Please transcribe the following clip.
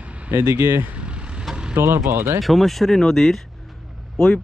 এদিকে ট্রলার পাওয়া যায়। সোমেশ্বরী নদীর ওই